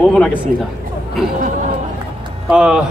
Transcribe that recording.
5분 하겠습니다.